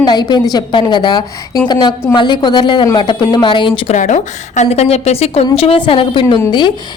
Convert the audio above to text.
అయిపోయింది చెప్పాను కదా, ఇంకా నాకు మళ్ళీ కుదరలేదనమాట పిండి మరాయించుకురావడం. అందుకని చెప్పేసి కొంచెమే శనగపిండి ఉంది.